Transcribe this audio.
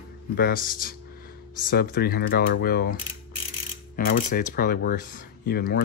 Best sub $300 wheel. And I would say it's probably worth even more.